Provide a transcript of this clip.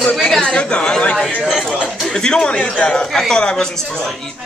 We got it. Good though, I like it. If you don't want to eat that, I thought I wasn't supposed to eat.